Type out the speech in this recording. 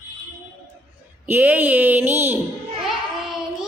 ஏ ஏணி.